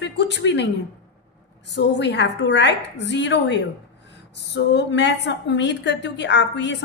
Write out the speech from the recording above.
पे कुछ भी नहीं है, so we have to write 0 here. So मैं उम्मीद करती हूँ कि आपको ये।